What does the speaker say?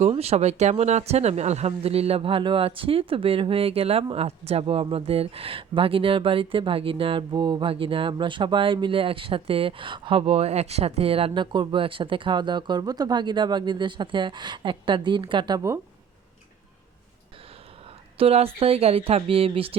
সবাই কেমন আছেন? আমি আলহামদুলিল্লাহ ভালো আছি। তো বের হয়ে গেলাম, আজ যাব আমাদের ভাগিনার বাড়িতে। ভাগিনার বউ, ভাগিনা, আমরা সবাই মিলে একসাথে হব, একসাথে রান্না করব, একসাথে খাওয়া দাওয়া করব। তো ভাগিনা ভাগ্নিদের সাথে একটা দিন কাটাবো। তো রাস্তায় গাড়ি থামিয়ে মিষ্টি।